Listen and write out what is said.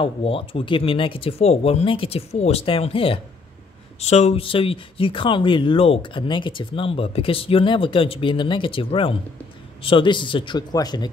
What will give me negative 4? Well, negative 4 is down here. So you can't really log a negative number because you're never going to be in the negative realm. So this is a trick question. It